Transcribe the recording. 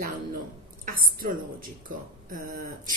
L'anno astrologico.